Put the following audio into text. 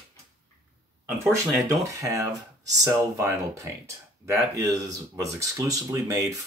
Unfortunately, I don't have CEL vinyl paint. That was exclusively made